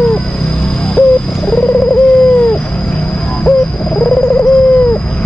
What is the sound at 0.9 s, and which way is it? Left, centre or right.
Bird, left.